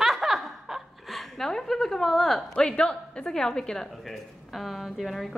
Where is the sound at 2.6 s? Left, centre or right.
Centre.